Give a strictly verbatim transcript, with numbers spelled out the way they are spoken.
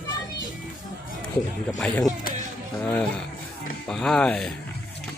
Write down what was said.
โอ้โหมันจะไปยัง อ่า ไป